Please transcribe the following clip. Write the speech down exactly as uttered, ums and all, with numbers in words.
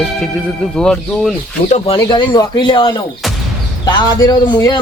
સ્થિતિ તો તું જોરદૂન. હું તો ભણી ગણી નોકરી લેવાનો. તારા આદિ તો હું.